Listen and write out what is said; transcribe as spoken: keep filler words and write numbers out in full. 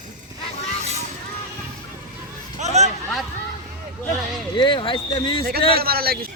এ ভাইস্তে mistake. মারা লাগি।